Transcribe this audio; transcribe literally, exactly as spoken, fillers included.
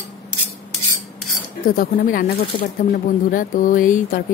তো তখন আমি রান্না করতে পারতাম না বন্ধুরা। তো এই তরকারি।